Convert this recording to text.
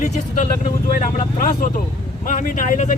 मुलीचे सुद्धा लग्न उजवायला आम्हाला त्रास होतो. मग आम्ही नाईलाजाने.